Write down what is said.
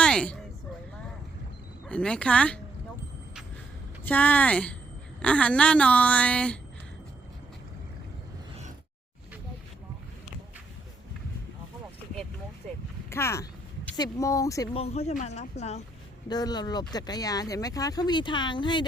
สวยมาก เห็นไหมคะ ใช่ อาหารหน้าหน่อย อ๋อเขาบอก11โมง7 ค่ะ10โมง10โมงเขาจะมารับเรา เดินหลบๆจักรยานเห็นไหมคะเขามีทางให้